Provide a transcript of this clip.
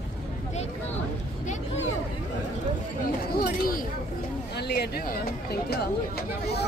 Ler du, tänkte jag.